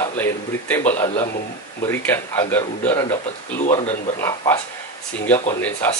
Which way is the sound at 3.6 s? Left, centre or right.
Centre.